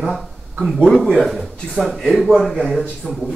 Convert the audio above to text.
그럼 뭘 구해야 돼요? 직선 L 구하는 게 아니라 직선 뭐?